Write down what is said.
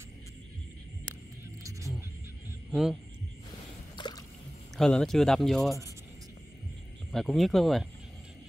Ừ. Hơn là nó chưa đâm vô mà cũng nhức lắm các bạn.